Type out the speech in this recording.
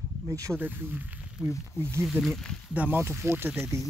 Make sure that we give them the amount of water that they